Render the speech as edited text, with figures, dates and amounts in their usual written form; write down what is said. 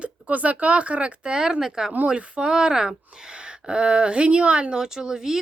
Козака-характерника, мольфара, геніального чоловіка.